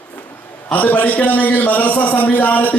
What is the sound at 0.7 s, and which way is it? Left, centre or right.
A man's voice, left.